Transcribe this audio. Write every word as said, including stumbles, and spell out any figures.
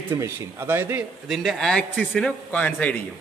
Machine, അതായത് ഇതിന്റെ ആക്സിസിന് coincide ചെയ്യും.